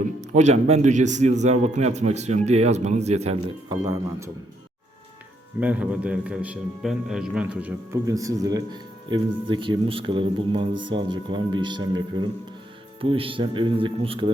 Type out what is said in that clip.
Hocam ben de ücretsiz yıldızlama bakımı yaptırmak istiyorum diye yazmanız yeterli. Allah'a emanet olun. Merhaba değerli kardeşlerim, ben Ercüment Hoca. Bugün sizlere evinizdeki muskaları bulmanızı sağlayacak olan bir işlem yapıyorum. Bu işlem evinizdeki muskaları